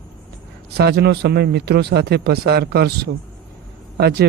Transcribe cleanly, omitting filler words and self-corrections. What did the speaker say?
સાંજનો સમય મિત્રો સાથે પસાર કરશો. આજે.